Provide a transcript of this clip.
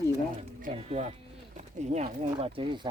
อีกเนาะ แข่งตัว อีหยังยังว่าจะ